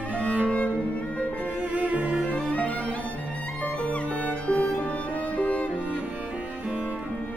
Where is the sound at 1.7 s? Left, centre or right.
Right.